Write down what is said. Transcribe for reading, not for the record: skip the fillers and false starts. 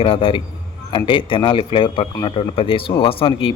రహదారి అంటే తెనాలి ఫ్లైఓవర్ పక్కన ఉన్నటువంటి ప్రదేశం. వాస్తవానికి ఈ